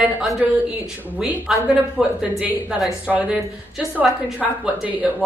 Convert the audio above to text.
And under each week, I'm gonna put the date that I started just so I can track what date it